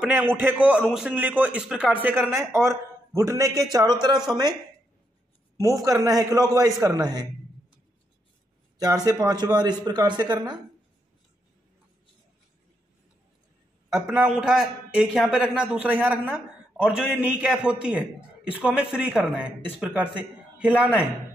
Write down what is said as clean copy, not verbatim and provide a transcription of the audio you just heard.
अपने अंगूठे को और दूसरी उंगली को इस प्रकार से करना है और घुटने के चारों तरफ हमें मूव करना है, क्लॉकवाइज करना है। 4 से 5 बार इस प्रकार से करना। अपना अंगूठा एक यहाँ पे रखना, दूसरा यहाँ रखना और जो ये नी कैप होती है इसको हमें फ्री करना है, इस प्रकार से हिलाना है।